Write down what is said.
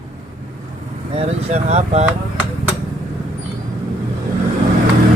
Meron siyang apat.